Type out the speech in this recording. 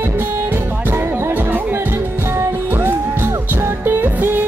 मेरी। छोटी सी।